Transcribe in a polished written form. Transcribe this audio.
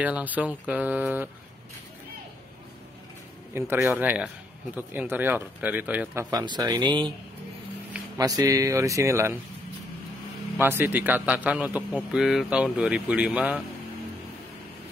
Ya, langsung ke interiornya ya. Untuk interior dari Toyota Avanza ini masih orisinilan, masih dikatakan untuk mobil tahun 2005.